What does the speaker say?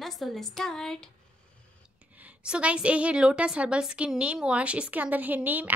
So let's start. So guys, ये है lotus herbals की नीम वॉश। इसके अंदर है नीम।